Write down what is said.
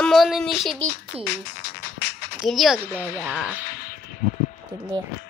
Ama onun işi bitti. Geliyor yine ya. Geliyor.